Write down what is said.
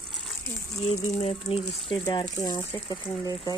ये भी मैं अपनी रिश्तेदार के यहाँ से कटिंग लेकर।